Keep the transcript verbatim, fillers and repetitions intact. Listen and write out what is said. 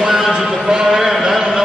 Lounge at the far end. I don't know.